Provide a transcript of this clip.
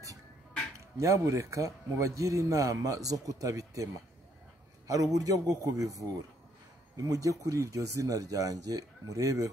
Nyabureka mubagire inama zo kutabitema. Hari uburyo bwo kubivura. Nimujye kuri iryo zina ryanjye murebeho.